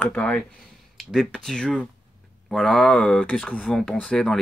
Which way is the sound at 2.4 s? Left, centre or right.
Centre.